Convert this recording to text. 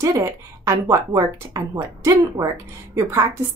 did it and what worked and what didn't work, your practice